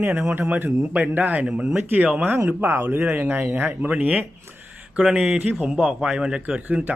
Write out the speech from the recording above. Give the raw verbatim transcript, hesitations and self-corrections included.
เนี่ยนะมันทำไมถึงเป็นได้เนี่ยมันไม่เกี่ยวมั้งหรือเปล่าหรืออะไรยังไงนะฮะมันเป็นอย่างนี้ กรณีที่ผมบอกไปมันจะเกิดขึ้นจาก